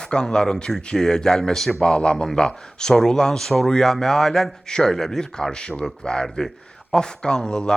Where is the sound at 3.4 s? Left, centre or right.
Centre.